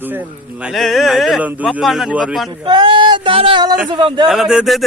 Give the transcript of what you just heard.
দুইজনে গোয়ার ভিতরে। দাঁড়া, দে দে।